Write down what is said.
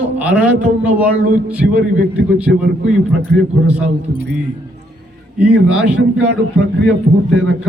అర్హత ఉన్న వాళ్ళు చివరి వ్యక్తికి వచ్చే వరకు ఈ ప్రక్రియ కొనసాగుతుంది. ఈ రేషన్ కార్డు ప్రక్రియ పూర్తయినాక.